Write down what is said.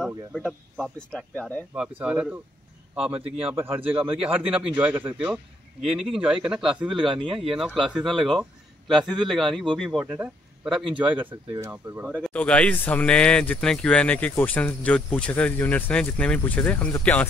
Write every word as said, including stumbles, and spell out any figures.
हो गया, बट अब वापस ट्रैक पे आ रहा है, वापस आ रहा है। तो आप मतलब कि यहाँ पर हर जगह, मतलब कि हर दिन आप इंजॉय कर सकते हो। ये नहीं कि इंजॉय करना, क्लासेस भी लगानी है, ये ना आप क्लासेस ना लगाओ, क्लासेस भी लगानी वो भी इंपॉर्टेंट है, पर आप इंजॉय कर सकते हो यहाँ पर बड़ा। तो गाइज हमने जितने Q N A के क्वेश्चन जो पूछे थे जूनियर्स ने, जितने भी पूछे थे, हम सबके आंसर।